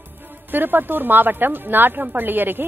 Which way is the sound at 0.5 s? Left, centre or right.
Right.